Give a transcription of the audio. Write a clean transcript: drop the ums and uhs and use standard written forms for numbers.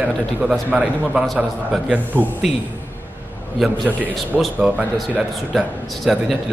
Yang ada di Kota Semarang ini merupakan salah satu bagian bukti yang bisa diekspos bahwa Pancasila itu sudah sejatinya.